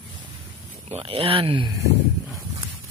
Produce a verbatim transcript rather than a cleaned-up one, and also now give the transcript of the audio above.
Lumayan.